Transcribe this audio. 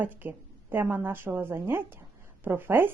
Батьки. Тема нашого заняття – професія.